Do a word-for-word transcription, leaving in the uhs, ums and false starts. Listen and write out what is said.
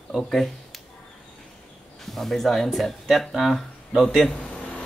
Ok. Và bây giờ em sẽ test uh, đầu tiên.